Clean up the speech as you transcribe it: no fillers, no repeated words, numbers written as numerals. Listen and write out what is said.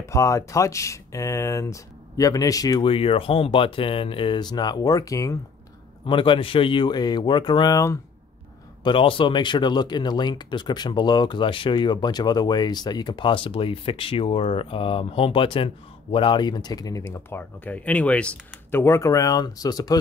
iPod Touch and you have an issue where your home button is not working, I'm going to go ahead and show you a workaround, but also make sure to look in the link description below because I show you a bunch of other ways that you can possibly fix your home button without even taking anything apart. Okay. Anyways, the workaround. So suppose